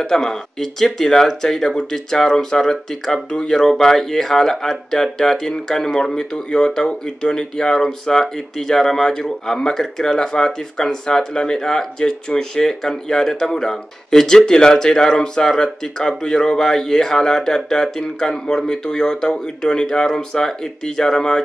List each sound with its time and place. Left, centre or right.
0.0 s speech: centre
3.3 s speech: left